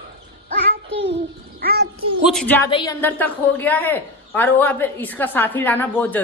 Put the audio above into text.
कुछ ज्यादा ही अंदर तक हो गया है और वो अब इसका साथी लाना बहुत जरूरी।